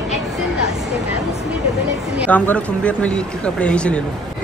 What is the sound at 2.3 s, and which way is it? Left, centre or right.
Speech, centre.